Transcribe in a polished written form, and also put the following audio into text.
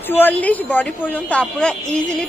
44 body পর্যন্ত আপনারা easily.